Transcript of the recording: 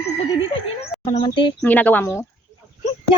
Ano naman, te? Ang ginagawa mo?